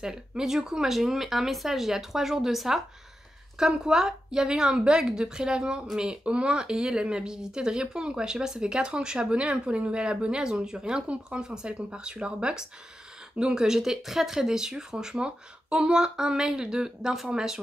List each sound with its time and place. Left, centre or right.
0.0 s speech: centre
6.2 s speech: right